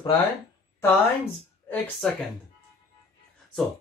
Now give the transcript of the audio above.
prime times x second. So.